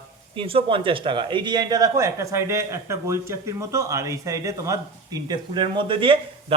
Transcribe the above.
350 টাকা। এই ডিজাইনটা দেখো, একটা সাইডে একটা গোল চাকতির মতো, আর এই সাইডে তোমার তিনটে ফুলের মধ্যে দিয়ে।